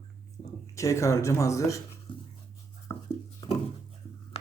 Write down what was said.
Kek harcım hazır.